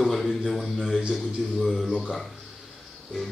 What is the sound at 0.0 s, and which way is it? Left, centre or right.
A man's voice, centre.